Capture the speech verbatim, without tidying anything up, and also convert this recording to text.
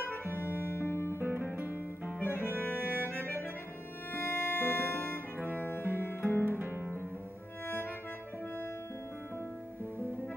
(no speech)